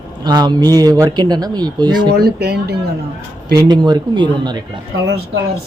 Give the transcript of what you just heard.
మీ work ఏంటన్నా, మీ position? Only painting అన్న. Painting వరకు మీరు ఉన్నారు ఇక్కడ. కలర్స్.